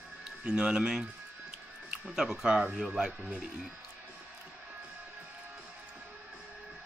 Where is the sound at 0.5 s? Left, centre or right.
Centre.